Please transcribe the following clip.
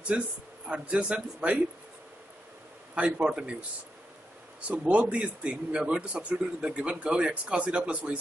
Is adjacent by hypotenuse. So both these things we are going to substitute in the given curve x cos theta plus y.